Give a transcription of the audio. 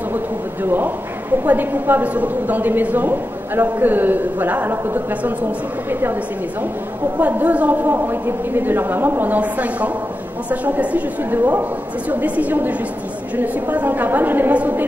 Se retrouvent dehors? Pourquoi des coupables se retrouvent dans des maisons alors que, voilà, alors que d'autres personnes sont aussi propriétaires de ces maisons? Pourquoi deux enfants ont été privés de leur maman pendant 5 ans, en sachant que si je suis dehors, c'est sur décision de justice? Je ne suis pas en cavale, je n'ai pas sauté.